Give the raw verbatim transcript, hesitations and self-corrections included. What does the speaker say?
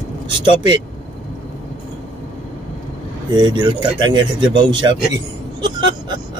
Stop it. Dia, dia letak tangan dia bahu Syafiq.